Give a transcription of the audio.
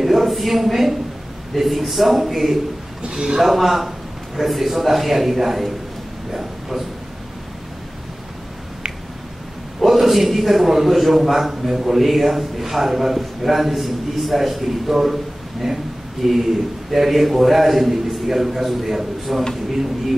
Melhor filme de ficção que dá uma reflexão da realidade. Próximo. Outro cientista como o Dr. John Mack, meu colega de Harvard, grande cientista, escritor, né, que teve a coragem de investigar os casos de abdução, extremismo e